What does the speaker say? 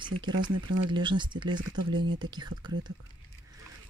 Всякие разные принадлежности для изготовления таких открыток.